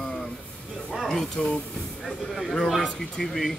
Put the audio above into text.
YouTube, Real Riski TV.